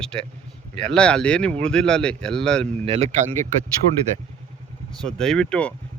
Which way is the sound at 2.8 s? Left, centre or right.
Right.